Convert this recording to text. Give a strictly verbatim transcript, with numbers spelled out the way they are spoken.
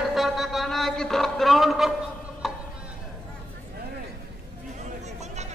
Sir का कहना है कि थोड़ा ग्राउंड को।